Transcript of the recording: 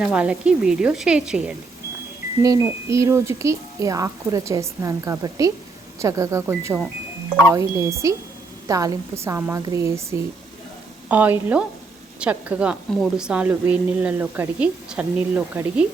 వాళ్ళకి video share చేయండి. నేను ఈ రోజుకి ఈ ఆకుకూర చేస్తున్నాను కాబట్టి చక్కగా కొంచెం ఆయిల్ వేసి తాలింపు సామాగ్రి వేసి ఆయిల్లో చక్కగా 3 సార్లు వేడి నీళ్ళల్లో కడిగి చన్నీళ్ళలో కడిగి.